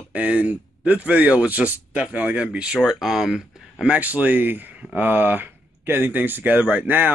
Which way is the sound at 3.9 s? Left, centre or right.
Right.